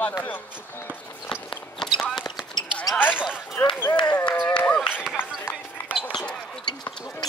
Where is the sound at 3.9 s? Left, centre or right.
Centre.